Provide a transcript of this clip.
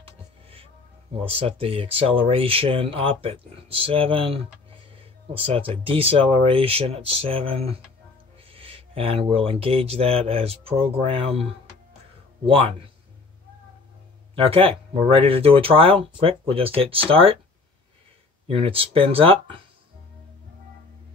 We'll set the acceleration up at 7. We'll set the deceleration at 7. And we'll engage that as program 1. Okay, we're ready to do a trial. Quick, we'll just hit start. Unit spins up.